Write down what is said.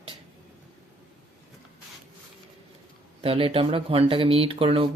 তাহলে এটা আমরা ঘন্টাকে মিনিট করে নেবো।